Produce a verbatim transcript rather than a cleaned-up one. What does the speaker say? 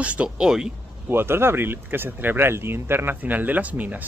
Justo hoy, cuatro de abril, que se celebra el Día Internacional de las Minas.